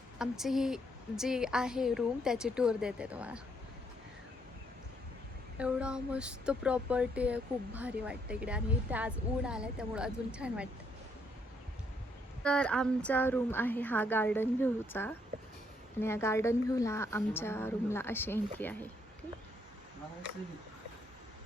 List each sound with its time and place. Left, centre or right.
0.2 s speech: centre
5.5 s speech: centre
12.4 s a woman's voice: centre